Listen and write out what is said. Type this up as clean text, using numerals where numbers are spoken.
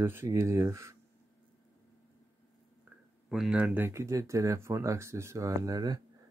Geliyor. Bunlardaki de telefon aksesuarları.